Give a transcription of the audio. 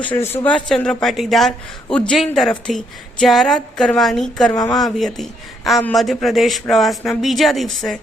શ્રી સુભાષચંદ્ર પાટીદાર, ઉજ્જૈન તરફથી જાહેરાત કરવામાં આવી હતી. આમ મધ્યપ્રદેશ પ્રવાસના બીજા દિવસે.